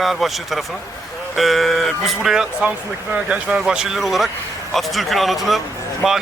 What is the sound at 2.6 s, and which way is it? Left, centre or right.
Speech, centre.